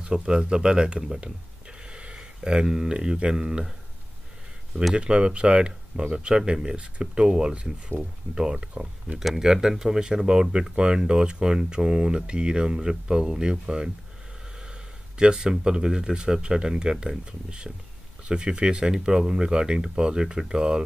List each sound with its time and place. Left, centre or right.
0.0 s speech: centre
4.9 s speech: right